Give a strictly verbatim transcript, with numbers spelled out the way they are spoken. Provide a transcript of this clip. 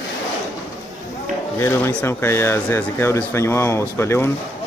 Ngelo manisa kaya zazi kayo zifanywa usiku leo.